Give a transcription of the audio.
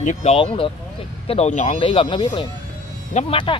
Nhiệt độ cũng được. Cái đồ nhọn để gần nó biết liền. Nhắm mắt á.